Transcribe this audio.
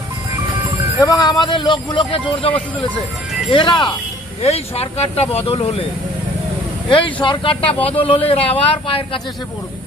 এবং আমাদের লোকগুলোকে জোর জবরদস্তি তুলেছে। এরা এই সরকারটা বদল হলে, এরা আবার পায়ের কাছে এসে পড়বে।